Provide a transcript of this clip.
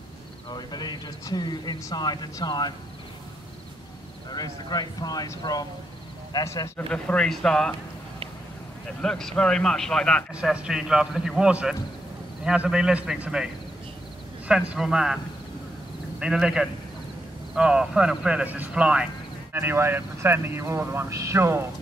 Oh, we believe just two inside the time. There is the great prize from SS of the 3-star. It looks very much like that SSG glove, and if he wasn't, he hasn't been listening to me. Sensible man. Nina Ligon. Oh, Fernal Fearless is flying anyway and pretending he wore them, I'm sure.